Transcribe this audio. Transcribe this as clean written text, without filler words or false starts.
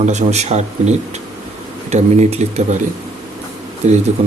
ঘন্টা সমান 60 মিনিট, এটা মিনিট লিখতে পারি। 30 দুগুণ।